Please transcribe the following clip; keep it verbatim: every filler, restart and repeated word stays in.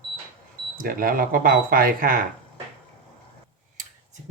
เดือดแล้วเราก็เบาไฟค่ะ